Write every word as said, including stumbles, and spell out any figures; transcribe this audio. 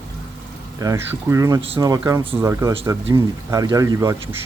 Yani şu kuyruğun açısına bakar mısınız arkadaşlar? Dimdik, pergel gibi açmış.